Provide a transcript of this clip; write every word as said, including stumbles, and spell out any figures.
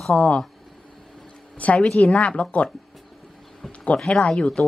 คอ ใช้วิธีนาบแล้วกด กดให้ลายอยู่ตัว